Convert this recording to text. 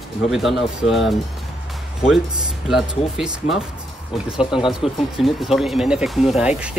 Den habe ich dann auf so einem Holzplateau festgemacht und das hat dann ganz gut funktioniert. Das habe ich im Endeffekt nur reingesteckt.